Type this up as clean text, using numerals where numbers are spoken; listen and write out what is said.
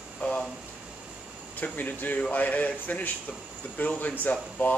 Took me to do, I finished the buildings at the bottom.